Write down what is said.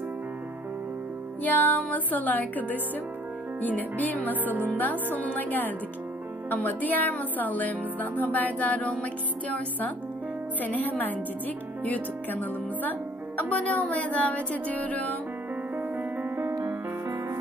Ya masal arkadaşım, yine bir masalın daha sonuna geldik. Ama diğer masallarımızdan haberdar olmak istiyorsan seni hemencecik YouTube kanalımıza abone olmaya davet ediyorum.